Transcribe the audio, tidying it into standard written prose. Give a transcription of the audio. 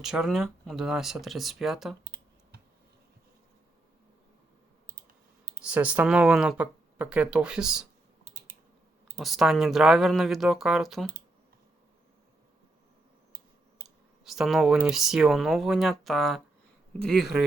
Червня, 11:35. Все, встановлено пакет Office. Останній драйвер на відеокарту. Встановлені всі оновлення та дві гри.